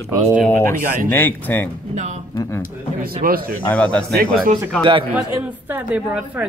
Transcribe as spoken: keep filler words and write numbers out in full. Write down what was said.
Oh, snake thing. No. Mm-mm. He was supposed to. I'm about that snake life. Jake was supposed to come. Exactly. But instead they brought French.